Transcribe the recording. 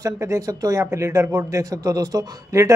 पे देख सकते हो, यहाँ पे लीडर बोर्ड देख सकते हो दोस्तों। लीडर।